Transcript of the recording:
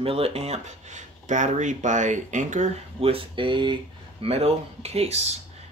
Milliamp battery by Anker with a metal case.